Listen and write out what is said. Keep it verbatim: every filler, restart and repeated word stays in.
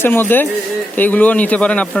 এর মধ্যে, তো এগুলোও নিতে পারেন আপনারা।